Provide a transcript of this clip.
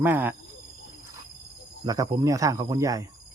มา แล้วครับผมแนวทางของคุณยาย